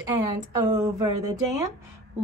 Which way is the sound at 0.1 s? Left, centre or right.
Centre.